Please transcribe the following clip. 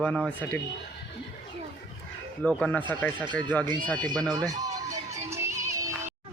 बनवायसाठी लोकांना सकाळी सकाळी जॉगिंगसाठी बनवलं.